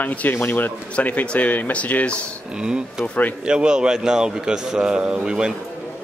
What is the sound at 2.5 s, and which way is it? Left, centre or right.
Speech, centre.